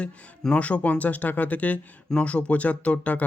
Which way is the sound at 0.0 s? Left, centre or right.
Left.